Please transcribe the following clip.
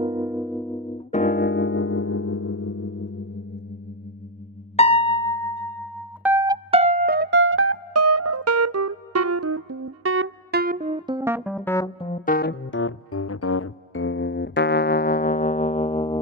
(no speech)